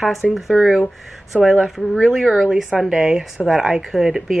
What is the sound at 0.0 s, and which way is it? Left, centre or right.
A woman's voice, centre.